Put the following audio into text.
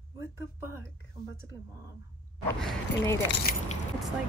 What the fuck? I'm about to be a mom. I made it. It's like